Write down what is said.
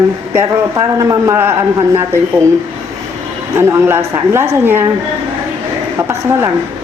Pero para naman maanuhan natin kung ano ang lasa. Ang lasa niya, mapakla lang.